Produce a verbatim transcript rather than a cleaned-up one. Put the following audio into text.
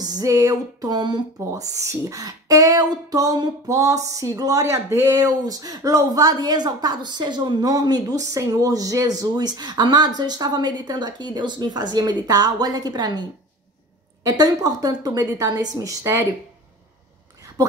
Eu tomo posse, eu tomo posse, glória a Deus, louvado e exaltado seja o nome do Senhor Jesus. Amados, eu estava meditando aqui, Deus me fazia meditar algo, olha aqui para mim. É tão importante tu meditar nesse mistério, porque